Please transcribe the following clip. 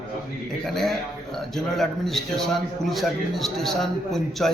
এখানে general administration, police administration, panchayat.